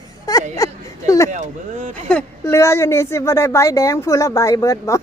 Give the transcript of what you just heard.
ใจแป้วเบิด เหลืออยู่นี่สิบ่ได้ใบแดงผู้ละใบเบิดบ่